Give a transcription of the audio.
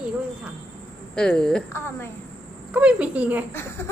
ก็ไม่มีถัง เออ อ้าวทำไม ก็ไม่มีไง